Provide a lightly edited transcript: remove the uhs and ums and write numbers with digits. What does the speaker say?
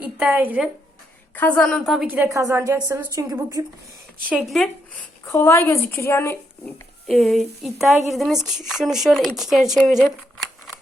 İddiaya girin. Kazanın, tabii ki de kazanacaksınız. Çünkü bu küp şekli kolay gözükür. Yani iddiaya girdiniz ki şunu şöyle iki kere çevirip.